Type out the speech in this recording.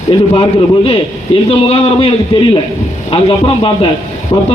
என்று பார்க்கிற பொழுது எந்த முகாந்திரமும் எனக்கு தெரியல. அதுக்கப்புறம் பார்த்தேன்.